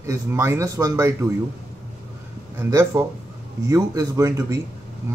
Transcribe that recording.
Is minus 1 by 2u, and therefore u is going to be